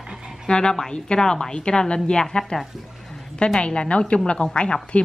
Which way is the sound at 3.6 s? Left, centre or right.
Left.